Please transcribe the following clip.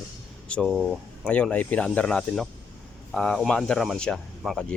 So ngayon ay pinaandar natin, no. Umaandar naman siya, mga ka.